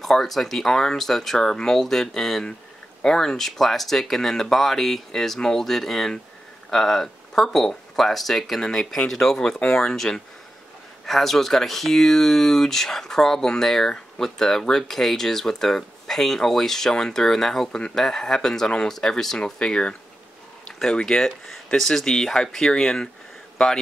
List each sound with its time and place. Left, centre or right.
0.0 s speech: centre